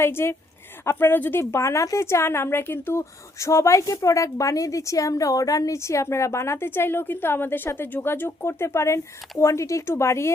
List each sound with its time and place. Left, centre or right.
0.0 s speech: left